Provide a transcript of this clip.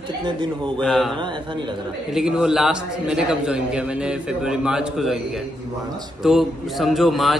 कितने दिन हो गए है ना, ऐसा नहीं लग रहा। लेकिन वो लास्ट मैंने कब ज्वाइन किया, मैंने फरवरी मार्च को ज्वाइन किया, तो समझो मार्च।